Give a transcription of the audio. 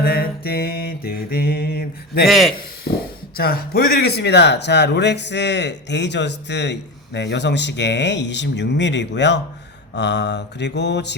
네. 네. 자, 보여드리겠습니다. 자, 롤렉스 데이저스트, 네, 여성 시계 26mm고요. 그리고.